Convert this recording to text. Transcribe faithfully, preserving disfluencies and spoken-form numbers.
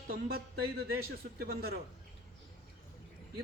ತೊಂಬತ್ತೈದು ದೇಶ ಸುತ್ತಿ ಬಂದರು.